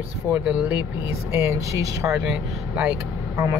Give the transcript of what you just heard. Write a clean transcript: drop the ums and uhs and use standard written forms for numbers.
For the lippies, and she's charging like almost